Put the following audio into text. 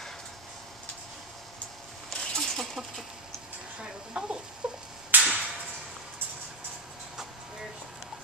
Should I open it? Oh. Where's?